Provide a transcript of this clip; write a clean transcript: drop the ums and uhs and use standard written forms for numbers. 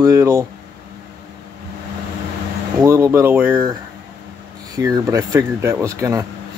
Little bit of wear here, but I figured that was gonna